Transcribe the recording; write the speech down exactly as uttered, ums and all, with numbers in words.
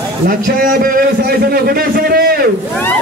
లక్ష యాభై వేలు సాయి ఒకటేసారి.